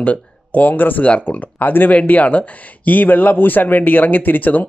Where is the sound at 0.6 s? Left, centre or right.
Left.